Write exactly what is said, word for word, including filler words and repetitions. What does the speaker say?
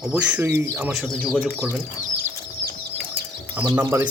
অবশ্যই আমার সাথে যোগাযোগ করবেন। আমার নাম্বার।